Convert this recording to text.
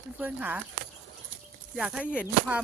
เพื่อนๆค่ะ อยากให้เห็นความ